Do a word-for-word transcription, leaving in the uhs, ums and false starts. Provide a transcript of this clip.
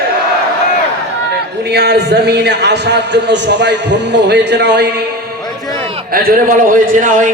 দুনিয়ার জমিনে আসার জন্য সবাই ধন্য হয়েছে না হয়নি? জোরে বলো, হয়েছে না হয়নি?